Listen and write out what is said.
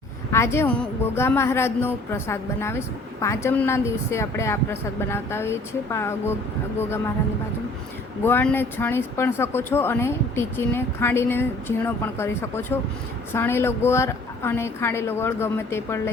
આજે હું ગોગા મહારાજનો પ્રસાદ બનાવીશ. પાંચમના દિવસે આપણે આ પ્રસાદ બનાવતા હોઈએ છીએ. ગોગા મહારાજની બાજુ ગોળને છણી પણ શકો છો અને ટીચીને ખાંડીને ઝીણો પણ કરી શકો છો. સણેલો ગોળ અને ખાંડેલો ગોળ ગમે તે પણ લઈ.